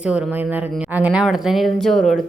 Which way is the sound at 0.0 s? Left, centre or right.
Centre.